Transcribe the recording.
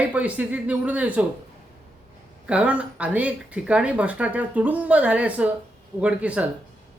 परिस्थितीत निवडून यायचं होतं, कारण अनेक ठिकाणी भ्रष्टाचार तुडुंब झाल्याचं उघडकीस आलं.